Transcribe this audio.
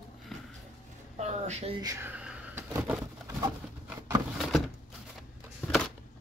Hershey's.